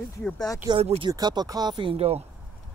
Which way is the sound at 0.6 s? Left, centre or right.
Right.